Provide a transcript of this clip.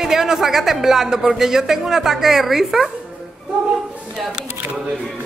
Video no salga temblando porque yo tengo un ataque de risa.